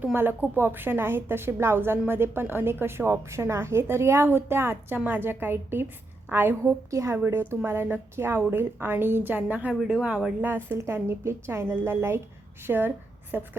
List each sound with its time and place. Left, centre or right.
0.0 s a woman's voice: right
6.6 s a woman's voice: right
7.3 s a woman's voice: right
9.8 s speech: centre
10.4 s a woman's voice: right